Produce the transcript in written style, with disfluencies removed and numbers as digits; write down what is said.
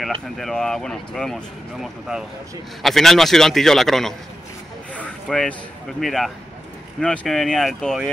La gente lo ha, bueno, lo hemos notado. Al final no ha sido anti-yo la crono. Pues mira, no es que me venía del todo bien.